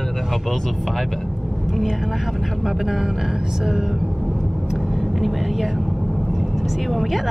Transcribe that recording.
Our bowls of fibre. Yeah, and I haven't had my banana, so anyway, yeah. So see you when we get there.